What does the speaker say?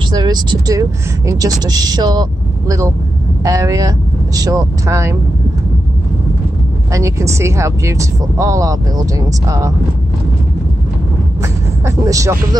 There is to do in just a short little area, a short time, and you can see how beautiful all our buildings are. And the shock of the